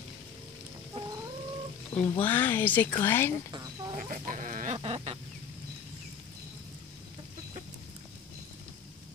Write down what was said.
What? Is it good?